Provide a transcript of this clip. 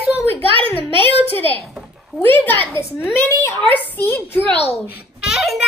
What we got in the mail today. We got this mini RC drone. And